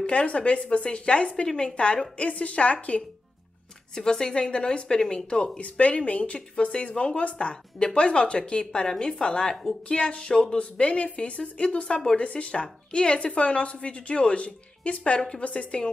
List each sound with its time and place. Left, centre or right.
0.0 s speech: left
3.9 s speech: centre; by 6.4 s left
6.5 s speech: left